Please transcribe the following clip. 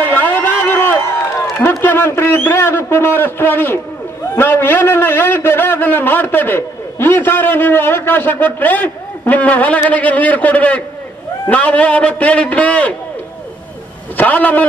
ಯಾವುದಾದರೂ ಮುಖ್ಯಮಂತ್ರಿ ಇದ್ರೆ ಅದು ಕುಮಾರಸ್ವಾಮಿ. ನಾವು ಏನನ್ನ ಹೇಳಿದ್ದೇವೆ ಅದನ್ನ ಮಾಡ್ತೇವೆ. ಈ ಸಾರಿ ನೀವು ಅವಕಾಶ ಕೊಟ್ರೆ ನಿಮ್ಮ ಹೊಲಗಳಿಗೆ ನೀರು ಕೊಡಬೇಕು. ನಾವು ಅವತ್ತು ಹೇಳಿದ್ವಿ, ಸಾಲ ಮನ್ನಾ.